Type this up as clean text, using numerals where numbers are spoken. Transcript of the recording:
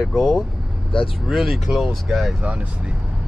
Goal. That's really close, guys, honestly.